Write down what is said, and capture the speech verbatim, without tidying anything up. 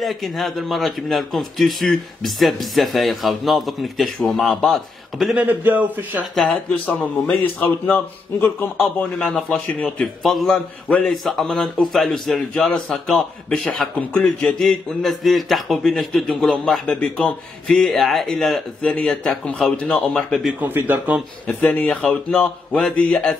لكن هذا المرة جبنا لكم في tissu بزاف بزاف هايل خاوتنا، دوك نكتشفوه مع بعض. قبل ما نبداو في الشرح تاع هذا le salon المميز خاوتنا، نقول لكم abonnez معنا في la chaîne YouTube فضلا وليس امرا، وفعلوا زر الجرس هكا باش يلحقكم كل الجديد. والناس اللي التحقوا بنا جدد نقول لهم مرحبا بكم في عائلة الثانية تاعكم خاوتنا، ومرحبا بكم في داركم الثانية خاوتنا. وهذه هي.